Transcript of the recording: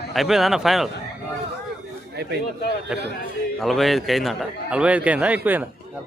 అయిపోయిందా అన్న ఫైనల్? అయిపోయింది. అయిపోయింది. 45కి అయిందంట. 45కి అయిందా, ఎక్కువైందా?